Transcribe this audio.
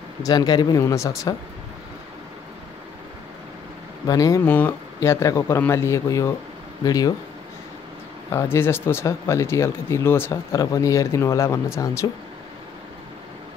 जानकारी पनि हुन सक्छ। भने म यात्राको क्रममा लिएको यो भिडियो जे जस्तो छ, क्वालिटी अलिकति लो छ, तर पनि हेरिदिनु होला भन्न चाहन्छु।